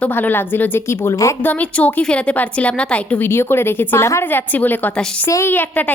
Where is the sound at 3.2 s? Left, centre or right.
Left.